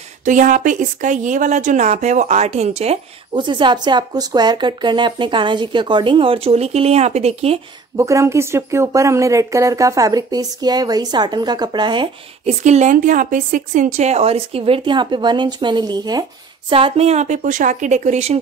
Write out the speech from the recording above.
तो यहाँ पे इसका ये वाला जो नाप है वो 8 इंच है, उस हिसाब से आपको स्क्वायर कट करना है अपने कान्हा जी के अकॉर्डिंग। और चोली के लिए यहाँ पे देखिए बुकरम की स्ट्रिप के ऊपर हमने रेड कलर का फैब्रिक पेस्ट किया है, वही साटन का कपड़ा है। इसकी लेंथ यहाँ पे 6 इंच है और इसकी विड्थ यहाँ पे 1 इंच मैंने ली है। साथ में यहाँ पे पोशाक की डेकोरेशन।